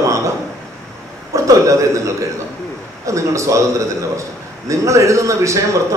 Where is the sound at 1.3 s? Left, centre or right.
Right.